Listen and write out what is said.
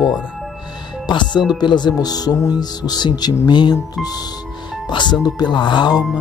Fora, passando pelas emoções, os sentimentos, passando pela alma.